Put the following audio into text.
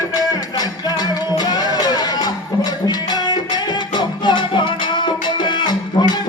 Thanjavur Kumbakonam.